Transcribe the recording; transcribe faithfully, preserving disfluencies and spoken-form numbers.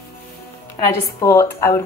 And I just thought I would